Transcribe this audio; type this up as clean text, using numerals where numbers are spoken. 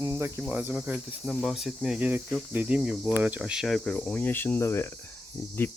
Bundaki malzeme kalitesinden bahsetmeye gerek yok. Dediğim gibi bu araç aşağı yukarı 10 yaşında ve dip.